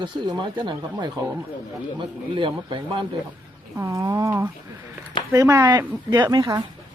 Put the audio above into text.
ก็ซื้อมาจะหนังครับไม่เขามาเรียมมาแปลงบ้านด้วยครับ อ๋อ ซื้อมาเยอะไหมคะ?